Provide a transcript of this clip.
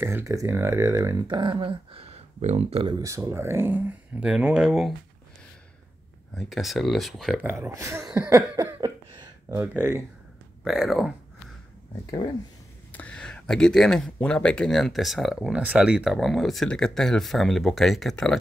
Que es el que tiene el área de ventana. Veo un televisor ahí. De nuevo. Hay que hacerle su reparo. Ok. Pero hay que ver. Aquí tienes una pequeña antesala, una salita. Vamos a decirle que este es el family, porque ahí es que está la